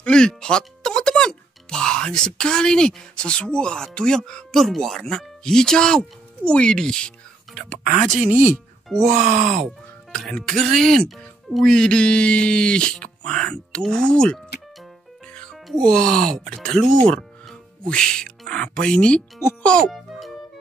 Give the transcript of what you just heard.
Lihat teman-teman, banyak sekali nih sesuatu yang berwarna hijau. Widih, ada apa aja ini? Wow, keren-keren. Widih, mantul. Wow, ada telur. Wih, apa ini? Wow.